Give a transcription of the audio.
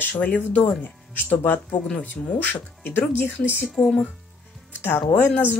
В доме, чтобы отпугнуть мушек и других насекомых. Второе название.